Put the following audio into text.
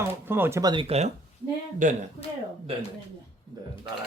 품하고 재봐드릴까요? 네. 네네. 그래요. 네네. 네, 나라.